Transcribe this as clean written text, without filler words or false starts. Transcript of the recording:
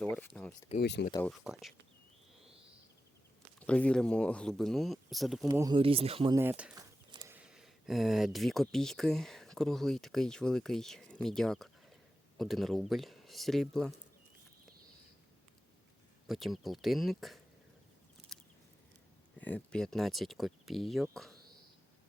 На ось такий ось металошукач. Перевіримо глибину за допомогою різних монет. 2 копійки, круглий такий великий мідяк, 1 рубль срібла. Потім полтинник, 15 копійок.